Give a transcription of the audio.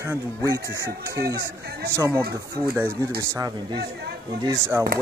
Can't wait to showcase some of the food that is going to be served in this.